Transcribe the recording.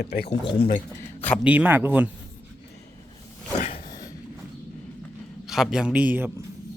ไปคุ้มๆเลย ขับดีมากทุกคน ขับอย่างดีครับ